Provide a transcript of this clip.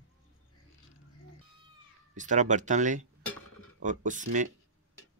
इस तरह बर्तन लें और उसमें।